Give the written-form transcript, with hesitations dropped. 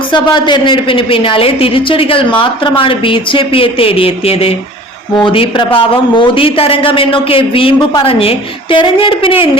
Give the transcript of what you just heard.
ലോക്സഭാ തെരഞ്ഞെടുപ്പിന് പിന്നാലെ തിരിച്ചടികൾ മാത്രമാണ് ബിജെപിയെ തേടിയെത്തിയത്. മോദി പ്രഭാവം, മോദി തരംഗം എന്നൊക്കെ വീമ്പ് പറഞ്ഞ് തെരഞ്ഞെടുപ്പിനെ